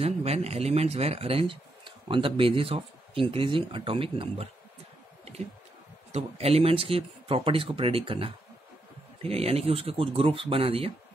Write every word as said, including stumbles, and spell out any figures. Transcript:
When elements were arranged on the basis of increasing atomic number. ठीक है, तो elements की प्रॉपर्टीज को प्रेडिक्ट करना, ठीक है, यानी कि उसके कुछ ग्रुप्स बना दिए।